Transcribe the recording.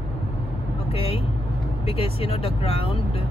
Okay? Because you know the ground.